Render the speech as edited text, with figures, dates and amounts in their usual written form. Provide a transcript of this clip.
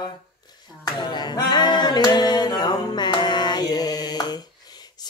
사랑하는 엄마의.